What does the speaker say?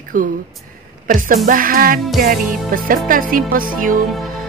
Persembahan dari peserta simposium.